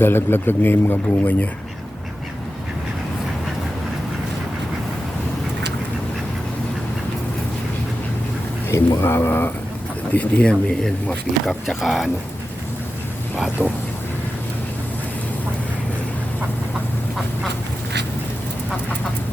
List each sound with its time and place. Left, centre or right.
0.0 s a man's voice: left
8.7 s a man's voice: left
10.1 s speech: centre
11.8 s speech: centre
13.6 s speech: centre